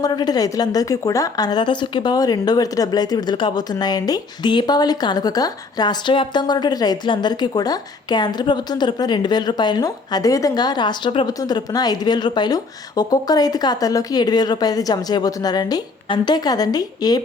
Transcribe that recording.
ఉన్నటువంటి రైతులందరికీ కూడా అన్నదాత సుఖీభవ రెండో విడత డబ్బులు అయితే విడుదల కాబోతున్నాయండి. దీపావళి కానుకగా రాష్ట్ర వ్యాప్తంగా ఉన్నటువంటి రైతులందరికీ కూడా కేంద్ర ప్రభుత్వం తరపున 2000 రూపాయలను, అదేవిధంగా రాష్ట్ర ప్రభుత్వం తరపున 5000 రూపాయలు ఒక్కొక్క రైతు ఖాతాల్లోకి 7000 రూపాయలు అయితే జమ చేయబోతున్నారండి. అంతేకాదండి,